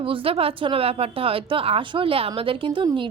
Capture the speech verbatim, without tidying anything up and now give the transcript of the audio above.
বুঝতে পারছো না ব্যাপারটা হয়তো, আসলে আমাদের কিন্তু।